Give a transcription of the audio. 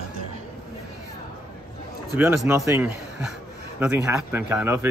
To be honest, nothing happened, kind of.